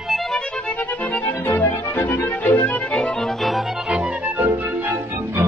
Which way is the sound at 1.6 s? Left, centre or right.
Left.